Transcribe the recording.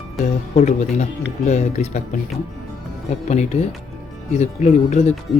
Holder பார்த்தீங்களா, அதுக்குள்ளே grease back பண்ணிட்டோம். பேக் பண்ணிவிட்டு இதுக்குள்ளே விட்றதுக்கு.